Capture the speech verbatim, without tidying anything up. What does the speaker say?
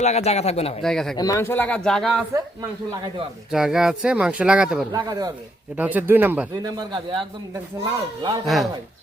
লাগার জায়গা থাকবে না ভাই। জায়গা থাকবে না। এই মাংস লাগার জায়গা আছে, মাংস লাগাইতে পারবে। জায়গা আছে, মাংস লাগাতে পারবে। লাগাতে পারবে। এটা হচ্ছে দুই নাম্বার। দুই নাম্বার গাবি, একদম দেখছেন লাল লাল কালার ভাই।